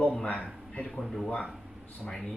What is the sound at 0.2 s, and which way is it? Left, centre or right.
Speech, left.